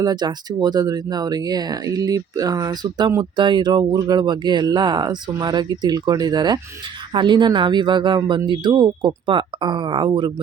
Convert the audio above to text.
ಎಲ್ಲ ಜಾಸ್ತಿ ಓದೋದ್ರಿಂದ ಅವರಿಗೆ ಇಲ್ಲಿ ಸುತ್ತಮುತ್ತ ಇರೋ ಊರುಗಳ ಬಗ್ಗೆ ಎಲ್ಲ ಸುಮಾರಾಗಿ ತಿಳ್ಕೊಂಡಿದ್ದಾರೆ. ಅಲ್ಲಿಂದ ನಾವಿವಾಗ ಬಂದಿದ್ದು ಕೊಪ್ಪ, ಆ ಊರಿಗೆ.